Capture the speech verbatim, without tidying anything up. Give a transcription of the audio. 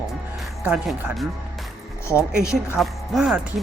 ของการแข่งขัน ของเอเชียนคัพว่าทีม